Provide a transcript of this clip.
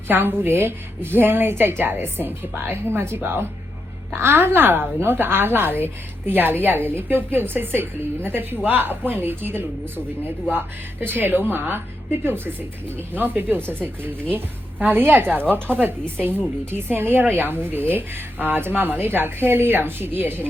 ရောင်းဖူးတယ်ရမ်းလဲကြိုက်ကြတဲ့ဆင်ဖြစ်ပါတယ်ဒီမှာကြည့်ပါဦးတအားလှတာပဲနော်တအားလှတယ်ဒီຢာလေးရတယ်လေပြုတ်ပြုတ်စိတ်စိတ်ကလေးနံ့သာဖြူကအပွင့်လေးကြီးတယ်လို့လို့ဆိုပြီးနေသူကတစ်ထည်လုံးမှာပြုတ်ပြုတ်စိတ်စိတ်ကလေးနော်ပြုတ်ပြုတ်စိတ်စိတ်ကလေးတွေဒါလေးကကျတော့ထောပတ်သီးစိမ်းမှုလေးဒီဆင်လေးကတော့ရောင်းဖူးတယ်အာကျမမလေးဒါခဲလေးတောင်ရှိသေးရဲ့ထင်။